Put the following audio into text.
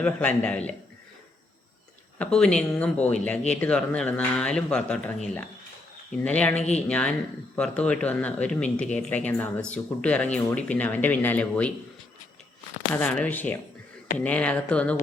ബഹളം രാവിലെ. അപ്പോൾ പിന്നെ എങ്ങും പോയില്ല. ഗേറ്റ് തുറന്ന് കിടന്നാലും പുറത്തോട്ടിറങ്ങില്ല. ഇന്നലെയാണെങ്കിൽ ഞാൻ പുറത്ത് പോയിട്ട് വന്ന് ഒരു മിനിറ്റ് ഗേറ്റടയ്ക്കാൻ താമസിച്ചു. കുട്ടു ഇറങ്ങി ഓടി, പിന്നെ അവന്റെ പിന്നാലെ പോയി. അതാണ് വിഷയം. പിന്നെ അതിനകത്ത് വന്ന്.